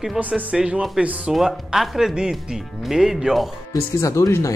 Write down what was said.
Que você seja uma pessoa, acredite, melhor. Pesquisadores na